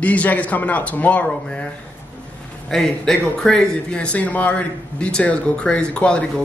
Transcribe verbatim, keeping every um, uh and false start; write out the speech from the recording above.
These jackets coming out tomorrow, man. Hey, they go crazy. If you ain't seen them already, details go crazy, quality go